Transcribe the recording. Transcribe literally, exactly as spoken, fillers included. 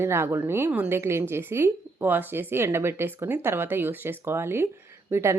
రాగుల్ని ముందే క్లీన్ చేసి వాష్ చేసి ఎండబెట్టేసుకొని తర్వాత యూస్ చేసుకోవాలి. వీటన్ని.